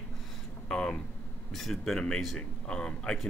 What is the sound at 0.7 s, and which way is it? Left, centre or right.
Speech, centre.